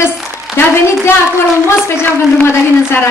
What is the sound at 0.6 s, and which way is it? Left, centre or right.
Speech, left.